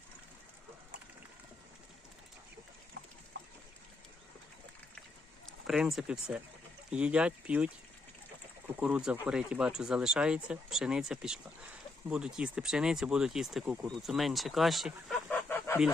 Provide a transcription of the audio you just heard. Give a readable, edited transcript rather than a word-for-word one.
В принципі, все. Їдять, п'ють. Кукурудза в кориті, бачу, залишається, пшениця пішла. Будуть їсти пшеницю, будуть їсти кукурудзу. Менше каші, більше.